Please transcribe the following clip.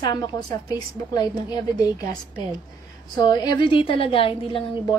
Kasama ko sa Facebook Live ng Everyday Gospel. So, everyday talaga, hindi lang ang